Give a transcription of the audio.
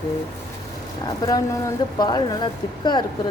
அப்புறம் இன்னொன்று வந்து பால் நல்லா திக்காக இருக்கிறது.